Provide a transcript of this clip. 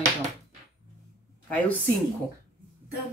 Então. Caiu 5.